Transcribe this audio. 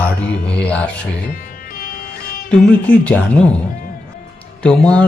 ভারী হয়ে আসে। তুমি কি জানো তোমার